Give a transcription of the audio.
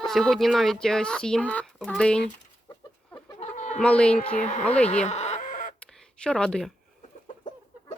Сьогодні навіть 7 в день. Маленькі, але є. Що радує.